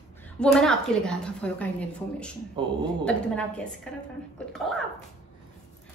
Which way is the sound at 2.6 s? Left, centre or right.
Centre.